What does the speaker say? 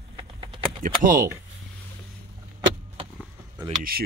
You pull, and then you shoot.